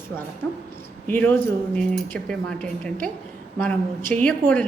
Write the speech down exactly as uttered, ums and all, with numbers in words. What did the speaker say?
స్వాగతం. ఈరోజు నేను చెప్పే మాట ఏంటంటే, మనము చెయ్యకూడని.